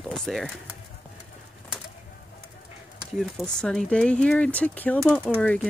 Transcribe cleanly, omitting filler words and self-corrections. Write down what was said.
There. Beautiful sunny day here in Takilma, Oregon.